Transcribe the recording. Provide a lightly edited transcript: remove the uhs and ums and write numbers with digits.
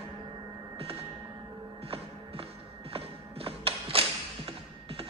(no speech)